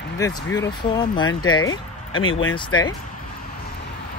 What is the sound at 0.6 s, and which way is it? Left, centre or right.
Speech, centre.